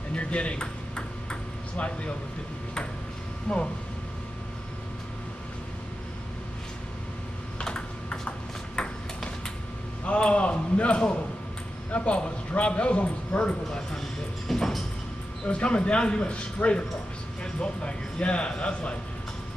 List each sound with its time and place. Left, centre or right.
0.1 s ping: left
3.5 s a man's voice: centre
7.6 s typing: left
8.7 s ping: left
10.0 s a man's voice: left
14.5 s a sound: centre
15.4 s a man's voice: left